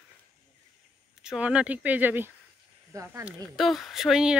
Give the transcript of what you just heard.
চ না, ঠিক পেয়ে যাবি। দরকার নেই। তো সৈনী।